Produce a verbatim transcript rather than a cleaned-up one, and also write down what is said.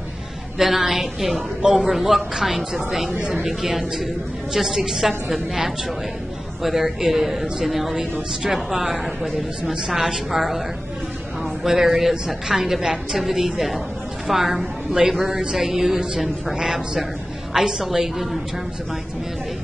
Then I eh, overlook kinds of things and begin to just accept them naturally, whether it is an illegal strip bar, whether it is a massage parlor, uh, whether it is a kind of activity that farm laborers are used and perhaps are isolated in terms of my community.